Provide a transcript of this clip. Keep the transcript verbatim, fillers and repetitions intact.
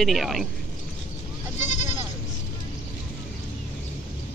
Videoing. I broke your nose.